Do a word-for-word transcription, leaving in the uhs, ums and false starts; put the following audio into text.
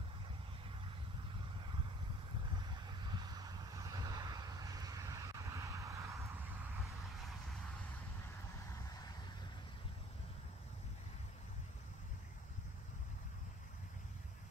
(no speech)